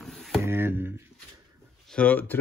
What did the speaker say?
And so today